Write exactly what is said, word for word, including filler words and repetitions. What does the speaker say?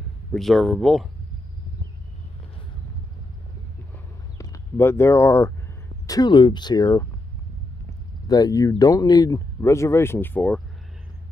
Reservable. But there are two loops here that you don't need reservations for.